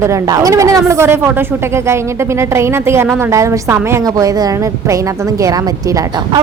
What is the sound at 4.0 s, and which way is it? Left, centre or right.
A woman's voice, right.